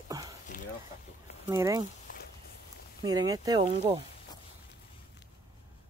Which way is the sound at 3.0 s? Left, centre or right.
Centre.